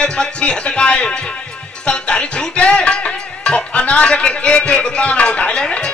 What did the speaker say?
पक्षी हतकाए, सब धर छूटे और अनाज के एक एक दाना उठा ले गए।